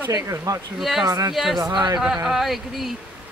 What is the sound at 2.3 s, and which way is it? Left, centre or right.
Speech, centre.